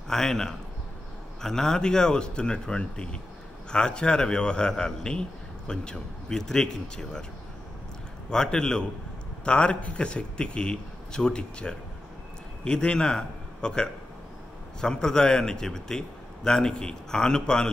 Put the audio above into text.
ఆయన అనాదిగా వస్తున్నటువంటి ఆచార వ్యవహారాల్ని కొంచెం వ్యతిరేకించేవారు. వాటిల్లో తార్కిక శక్తికి చోటిచ్చారు. ఏదైనా ఒక సంప్రదాయాన్ని చెబితే దానికి ఆనుపాను.